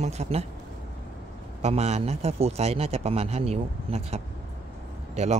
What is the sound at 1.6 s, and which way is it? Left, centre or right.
A man's voice, right.